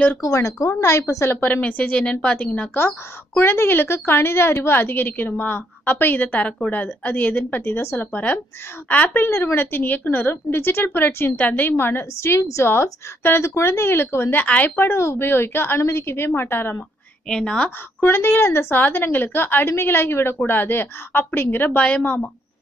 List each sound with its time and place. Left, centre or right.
0.2 s a woman's voice: left
1.4 s a woman's voice: centre
14.4 s a woman's voice: centre
17.3 s a woman's voice: centre
18.0 s a woman's voice: left
21.7 s a woman's voice: centre